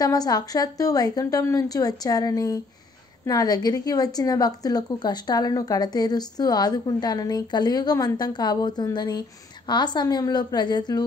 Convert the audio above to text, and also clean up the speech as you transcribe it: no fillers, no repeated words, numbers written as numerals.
తమ సాక్షాత్తు వైకుంఠం నుంచి వచ్చారని, నా దగ్గరికి వచ్చిన భక్తులకు కష్టాలను కడతేరుస్తూ ఆదుకుంటానని, కలియుగం అంతం కాబోతుందని, ఆ సమయంలో ప్రజలు.